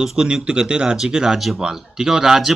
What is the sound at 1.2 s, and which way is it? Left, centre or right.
Speech, centre.